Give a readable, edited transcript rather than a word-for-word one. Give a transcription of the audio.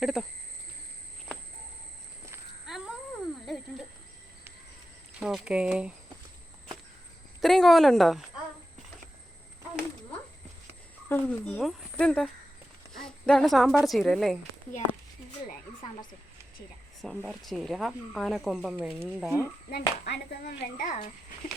എടുത്തോ. അമ്മ, നല്ല വീട്ടുണ്ട്. ഓക്കേ, ഇത്രയും കോലുണ്ടോ? ഇതെന്താ? ഇതാണ് സാമ്പാർ ചീര അല്ലേ? ഇതല്ലേ, ഇത് സാമ്പാർ ചീര. സാമ്പാർ ചീര, ആനക്കൊമ്പം വെണ്ട. വേണ്ട, ആനക്കൊമ്പം വേണ്ട.